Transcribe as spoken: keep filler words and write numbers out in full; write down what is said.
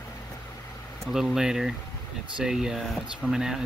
A little later. It's a uh, it's from an.